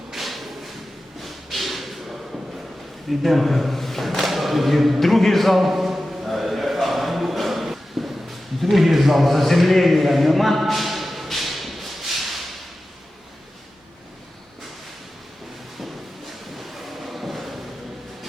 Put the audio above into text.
Йдемо тоді в другий зал. Другий зал, заземлення нема.